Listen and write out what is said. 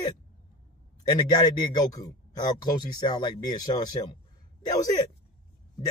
And the guy that did Goku, how close he sounded like being Sean Schemmel. That was it.